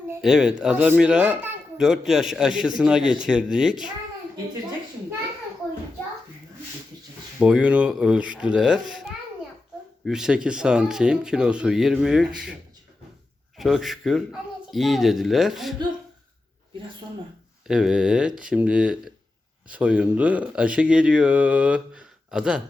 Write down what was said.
Evet, Adamira 4 yaş aşısına getirdik. Getirecek şimdi. Nereden koyacağız? Getirecek şimdi. Boyunu ölçtüler. Neden yaptın? 108 santim, kilosu 23. Çok şükür iyi dediler. Hayır dur. Biraz sonra. Evet, şimdi soyundu. Aşı geliyor. Ada.